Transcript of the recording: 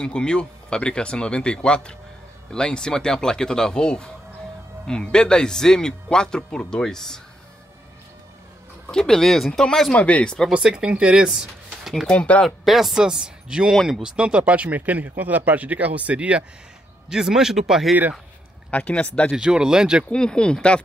5000, fabricação 94. E lá em cima tem a plaqueta da Volvo, um B10M 4x2. Que beleza! Então, mais uma vez, para você que tem interesse em comprar peças de ônibus, tanto a parte mecânica quanto a parte de carroceria, Desmanche do Parreira, aqui na cidade de Orlândia, com um contato.